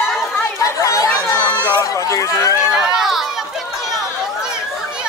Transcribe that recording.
죄송합니다. 좀 앉아 계세요.